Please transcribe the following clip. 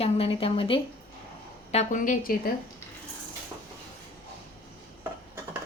शेंगदाणे त्यामध्ये टाकून घ्यायचे इथं.